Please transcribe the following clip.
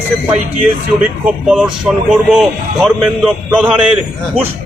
SFI TSU বিক্ষোভ প্রদর্শন করব। ধর্মেন্দ্র প্রধানের।